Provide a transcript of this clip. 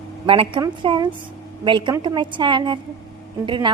வணக்கம் friends, welcome to my channel. இன்று நாம்